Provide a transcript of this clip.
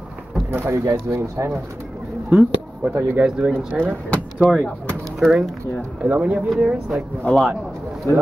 What are you guys doing in China? Hmm? What are you guys doing in China? Touring. Touring? Yeah. And how many of you there is? Like a lot.